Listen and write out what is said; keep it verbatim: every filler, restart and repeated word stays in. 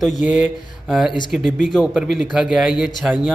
तो ये इसकी डिब्बी के ऊपर भी लिखा गया है, ये छाइयाँ।